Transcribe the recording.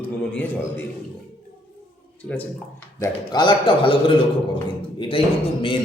গুঁড়ো নিয়ে জল দিয়ে গুলবো, ঠিক আছে? দেখো কালারটা ভালো করে লক্ষ্য করো, কিন্তু এটাই কিন্তু মেন।